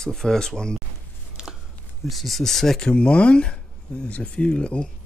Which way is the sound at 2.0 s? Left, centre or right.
Centre.